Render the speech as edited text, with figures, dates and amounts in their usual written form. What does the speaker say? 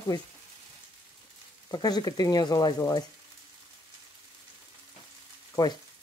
Кость, покажи, как ты в нее залазила, Ась. Кость.